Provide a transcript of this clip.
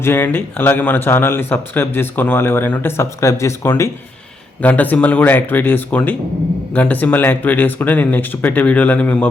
చేయండి. అలాగే మన ఛానల్ని సబ్స్క్రైబ్ చేసుకుని వాళ్ళు ఎవరైనా ఉంటే సబ్స్క్రైబ్ చేసుకోండి. గంట సింబల్ని కూడా యాక్టివేట్ చేసుకోండి. గంట సింబల్ని యాక్టివేట్ చేసుకుంటే నేను నెక్స్ట్ పెట్టే వీడియోలన్నీ మీ